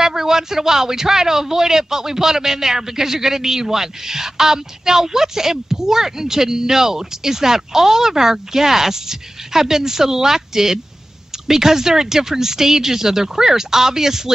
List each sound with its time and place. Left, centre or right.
0.0 s a man's voice: centre